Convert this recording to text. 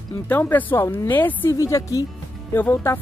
Então, pessoal, nesse vídeo aqui eu vou estar